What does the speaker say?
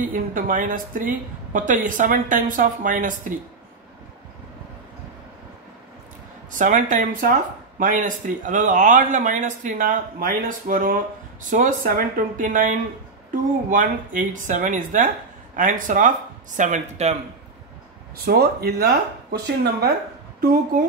Into minus 3, மொத்தம் 7 times of minus 3, 7 times of minus 3. அதாவது ஆடில் minus 3னா minus வரும். So 729 2187 is the answer of seventh term. So இதுதான் question number 2க்கும்.